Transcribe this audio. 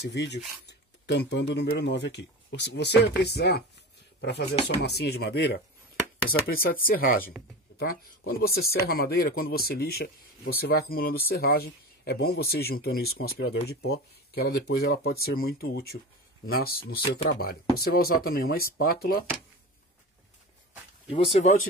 Esse vídeo tampando o número 9 aqui. Você vai precisar, para fazer a sua massinha de madeira, você vai precisar de serragem, tá? Quando você serra a madeira, quando você lixa, você vai acumulando serragem. É bom você ir juntando isso com um aspirador de pó, que ela depois ela pode ser muito útil no seu trabalho. Você vai usar também uma espátula e você vai utilizar